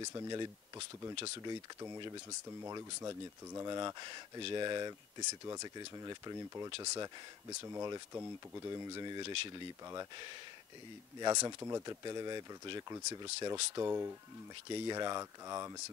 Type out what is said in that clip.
Bychom měli postupem času dojít k tomu, že bychom si to mohli usnadnit. To znamená, že ty situace, které jsme měli v prvním poločase, bychom mohli v tom pokutovém území vyřešit líp, ale já jsem v tomhle trpělivý, protože kluci prostě rostou, chtějí hrát a myslím